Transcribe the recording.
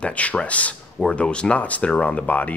That stress or those knots that are on the body.